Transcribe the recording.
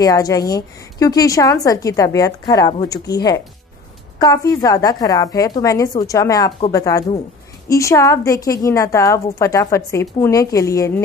आ जाइए क्योंकि ईशान सर की तबीयत खराब हो चुकी है, काफ़ी ज़्यादा खराब है। तो मैंने सोचा मैं आपको बता दूं। ईशा आप देखेगी ना था वो फटाफट से पुणे के लिए।